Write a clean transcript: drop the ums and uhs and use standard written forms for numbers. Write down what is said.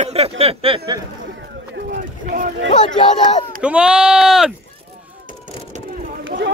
Come on, Jordan! Come on!